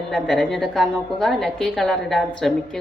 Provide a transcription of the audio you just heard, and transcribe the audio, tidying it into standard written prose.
എല്ലാം തിരഞ്ഞെടുക്കാൻ നോക്കുക. ലക്കി കളർ ഇടാൻ ശ്രമിക്കുക.